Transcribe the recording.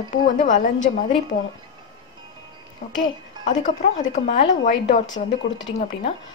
பூ வந்து வளைஞ்ச மாதிரி போகணும். ஓகே, அதுக்கப்புறம் அதுக்கு மேலே ஒயிட் டாட்ஸ் வந்து கொடுத்துட்டிங்க அப்படின்னா.